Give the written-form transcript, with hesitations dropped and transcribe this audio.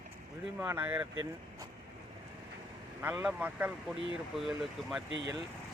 விடிமா நகரத்தின் நல்ல மக்கள் குடியிருப்புகளுக்கு மத்தியில்.